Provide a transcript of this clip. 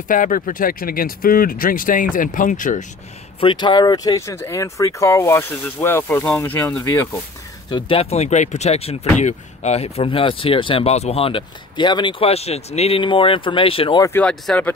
Fabric protection against food, drink stains, and punctures. Free tire rotations and free car washes as well for as long as you own the vehicle. So definitely great protection for you from us here at Sam Boswell Honda. If you have any questions, need any more information, or if you'd like to set up a